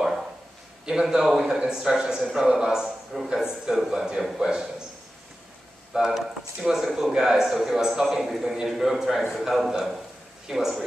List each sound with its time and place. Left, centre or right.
0.8 s a man's voice: centre
5.9 s a man's voice: centre